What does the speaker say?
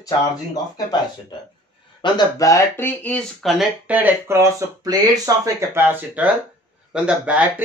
Charging of capacitor. When the battery is connected across plates of a capacitor, when the battery